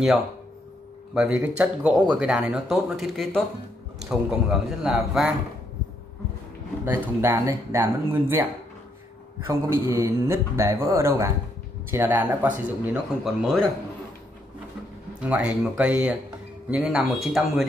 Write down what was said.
Nhiều, bởi vì cái chất gỗ của cái đàn này nó tốt, nó thiết kế tốt, thùng cộng hưởng rất là vang. Đây thùng đàn đây, đàn vẫn nguyên vẹn, không có bị nứt bể vỡ ở đâu cả, chỉ là đàn đã qua sử dụng thì nó không còn mới đâu. Ngoại hình một cây những cái năm 1980.